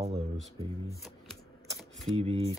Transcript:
Holos, baby. Phoebe,